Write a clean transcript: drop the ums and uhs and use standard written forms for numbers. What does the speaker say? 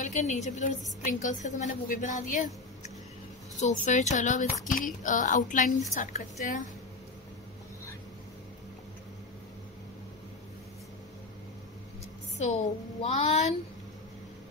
के नीचे भी थोड़े से स्प्रिंकल्स थे तो मैंने वो भी बना दिए। सो फिर चलो अब इसकी आउटलाइनिंग स्टार्ट करते हैं। So 1।